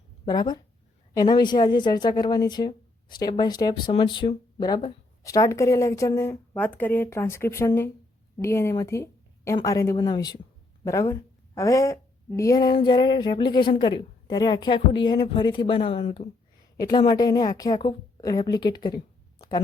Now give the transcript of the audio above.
બરાબર? એના વિશે આજે ચર્ચા કરવાની છે. Step by step સમજશું, બરાબર? સ્ટાર્ટ કરીએ લેક્ચરને. વાત કરીએ ટ્રાન્સક્રિપ્શનની. ડીએનએમાંથી એમઆરએનએ બનાવીશું, બરાબર? હવે ડીએનએનું જ્યારે રેપ્લિકેશન કર્યું ત્યારે આખે આખું ડીએનએ ફરીથી બનાવવાનું હતું, એટલા માટે એને આખે આખું રેપ્લિકેટ કર્યું. કારણ